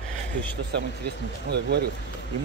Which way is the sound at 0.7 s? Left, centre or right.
Right.